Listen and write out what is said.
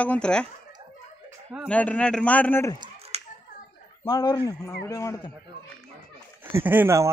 ಕುಂತ್ರೆ ನಡ್ರಿ ನಡ್ರಿ ಮಾಡ್ರಿ ನಡ್ರಿ ಮಾಡೋರಿ ನೀವು, ನಾ ವಿಡಿಯೋ ಮಾಡ್ತೇನೆ. ನಾ.